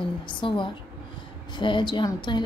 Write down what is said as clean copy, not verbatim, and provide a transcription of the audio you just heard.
الصور، فأجي أنطي.